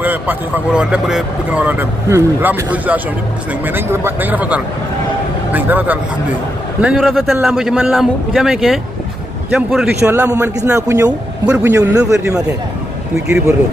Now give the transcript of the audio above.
Bu demee parti ñu xam waroo dem, bu dee Pikine waroo dem. Lamb ji organisation bi ñëpp gis nañ, mais nañ rafetal lamb yi. Nañu rafetal lamb ji. Man lamb Jamaïcain jam production lamb, man gis naa ku ñëw, mbër bu ñëw 9 heures du matin, muy Gris Bordeaux.